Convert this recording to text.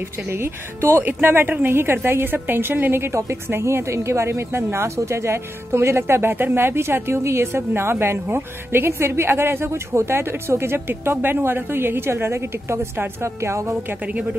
चलेगी। तो इतना मैटर नहीं करता है, ये सब टेंशन लेने के टॉपिक्स नहीं है, तो इनके बारे में इतना ना सोचा जाए तो मुझे लगता है बेहतर। मैं भी चाहती हूँ कि ये सब ना बैन हो, लेकिन फिर भी अगर ऐसा कुछ होता है तो it's okay. जब टिकटॉक बैन हुआ था तो यही चल रहा था कि टिकटॉक स्टार्स का अब क्या होगा, वो क्या करेंगे, बट।